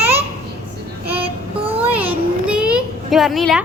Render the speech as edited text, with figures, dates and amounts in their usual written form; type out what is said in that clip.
എപ്പോ എന്ന് നീ പറഞ്ഞില്ല.